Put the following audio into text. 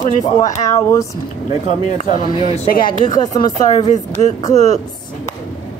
24 hours. They come in and tell them you ain't. They got good customer service, good cooks.